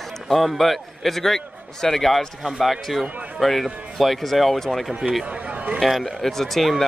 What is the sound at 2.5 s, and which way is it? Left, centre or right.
A man's voice, centre.